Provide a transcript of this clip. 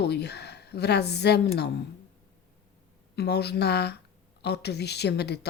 Wraz ze mną. Można oczywiście medytować.